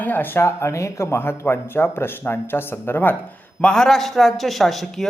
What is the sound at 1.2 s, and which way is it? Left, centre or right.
Speech, left.